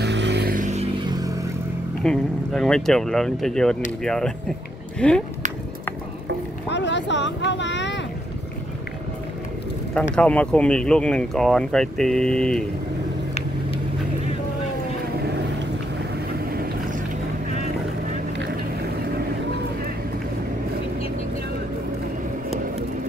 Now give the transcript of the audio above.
ยังไม่จบแล้วมันจะโยนหนึ่งเดียวเลย เอาเหลือสองเข้ามา ต้องเข้ามาคุมอีกลูกหนึ่งก่อนค่อยตี